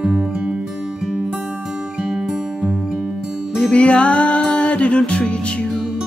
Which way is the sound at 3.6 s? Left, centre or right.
Left.